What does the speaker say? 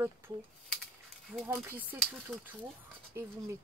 L'autre pot. Vous remplissez tout autour et vous mettez.